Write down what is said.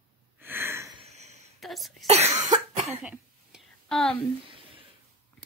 That's okay.